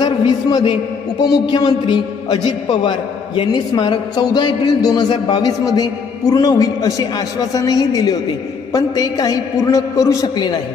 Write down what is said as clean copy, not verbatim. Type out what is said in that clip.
2020मध्ये उपमुख्यमंत्री अजित पवार यांनी स्मारक 14 एप्रिल 2022मध्ये पूर्ण होईल असे आश्वासनही दिले होते, पण ते काही पूर्ण करू शकले नाही.